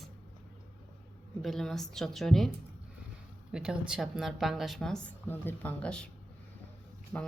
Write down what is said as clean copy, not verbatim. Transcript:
বেলে মাছ চচ্চড়ি। এটা হচ্ছে আপনার পাঙ্গাস মাছ, নদীর পাঙ্গাস।